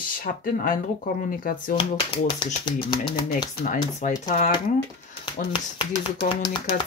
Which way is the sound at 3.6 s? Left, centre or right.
Left.